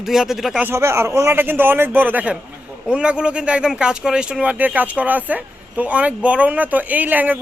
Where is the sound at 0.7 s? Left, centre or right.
Right.